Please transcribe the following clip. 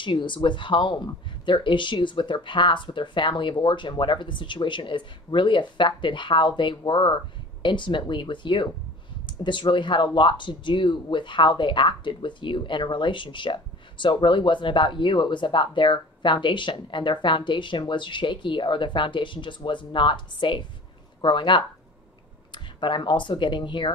Issues with home, their issues with their past, with their family of origin, whatever the situation is, really affected how they were intimately with you. This really had a lot to do with how they acted with you in a relationship. So it really wasn't about you. It was about their foundation, and their foundation was shaky, or their foundation just was not safe growing up. But I'm also getting here